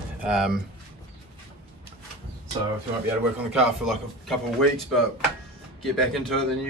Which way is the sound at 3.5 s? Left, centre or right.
Centre.